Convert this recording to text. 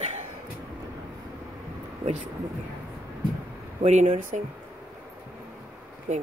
What are you noticing?